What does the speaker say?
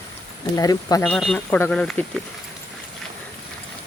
എല്ലാവരും പല വർണ്ണ കുടകളെടുത്തിട്ട്.